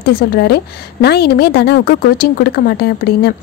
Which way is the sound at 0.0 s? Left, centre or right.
Left.